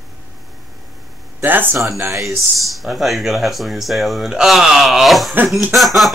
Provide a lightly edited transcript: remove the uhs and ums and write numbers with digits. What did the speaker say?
That's not nice. I thought you were gonna have something to say other than, oh! No.